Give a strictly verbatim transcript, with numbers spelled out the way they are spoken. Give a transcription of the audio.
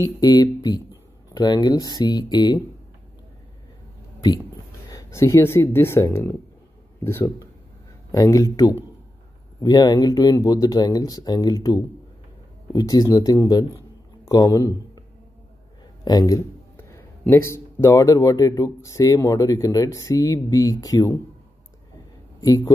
A P, triangle C A P. See here, see this angle, this one, angle two. We have angle two in both the triangles, angle two, which is nothing but common angle. Next, the order what I took, same order you can write C B Q equal.